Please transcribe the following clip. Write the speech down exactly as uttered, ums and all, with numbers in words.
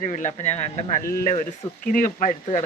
വീട്ടിൽ. അപ്പം ഞാൻ കണ്ട നല്ല ഒരു സുക്കിനി പഴുത്ത്.